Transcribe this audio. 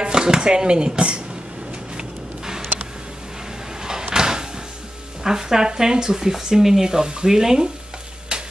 5 to 10 minutes. After 10 to 15 minutes of grilling,